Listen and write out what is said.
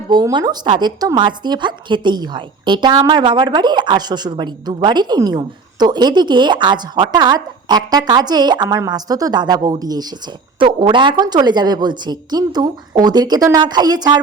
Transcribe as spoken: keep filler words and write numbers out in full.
বউ মানুষ, তাদের তো মাছ দিয়ে ভাত খেতেই হয়। এটা আমার বাবার বাড়ির আর শ্বশুর বাড়ির দুবাড়িরই নিয়ম। তো এদিকে আজ হঠাৎ একটা কাজে আমার মাসতুতো দাদা বৌদি এসেছে, তো ওরা এখন চলে যাবে বলছে, কিন্তু ওদেরকে তো না খাইয়ে ছাড়।